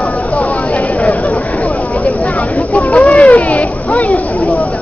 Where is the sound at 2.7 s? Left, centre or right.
Left.